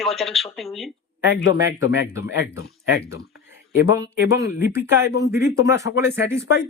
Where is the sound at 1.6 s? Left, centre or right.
Centre.